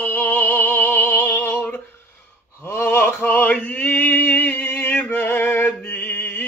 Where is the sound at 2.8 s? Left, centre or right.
Left.